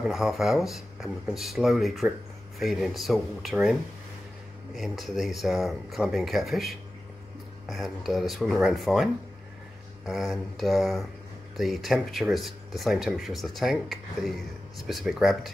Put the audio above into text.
5.5 hours, and we've been slowly drip feeding salt water into these Colombian catfish, and they're swimming around fine. And the temperature is the same temperature as the tank. The specific gravity.